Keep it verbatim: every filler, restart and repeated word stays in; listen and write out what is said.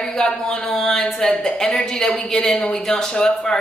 You got going on, to the energy that we get in when we don't show up for